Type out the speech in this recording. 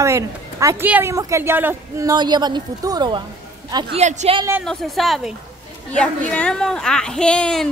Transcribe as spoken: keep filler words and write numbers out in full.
A ver, aquí ya vimos que el diablo no lleva ni futuro, va. Aquí el chele no se sabe. Y aquí vemos a Henry.